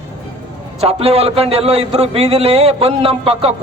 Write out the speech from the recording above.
ಚಪ್ಲಿ ಹೊಲ್ಕೊಂಡ್ ಎಲ್ಲೋ ಇದ್ರು ಬೀದಿಲಿ ಬಂದ್ ನಮ್ ಪಕ್ಕ.